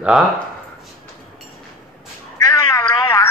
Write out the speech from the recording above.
¿Ah? Es una broma.